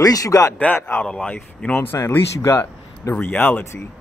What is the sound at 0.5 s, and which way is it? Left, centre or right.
Speech, left.